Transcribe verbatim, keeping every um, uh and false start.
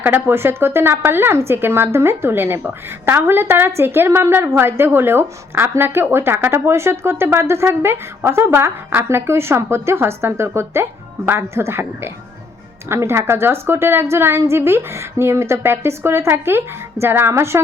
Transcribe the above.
টাকাটা পরিশোধ করতে না পারলে আমি চেকের মাধ্যমে তুলে নেব। তাহলে তারা চেকের মামলার ভয়তে হলেও আপনাকে ওই টাকাটা পরিশোধ করতে বাধ্য থাকবে অথবা আপনাকে ওই সম্পত্তি হস্তান্তর করতে বাধ্য থাকবে। আমি ঢাকা জজ কোর্টের একজন আইনজীবী, নিয়মিত প্র্যাকটিস করে থাকি। যারা আমার সঙ্গে।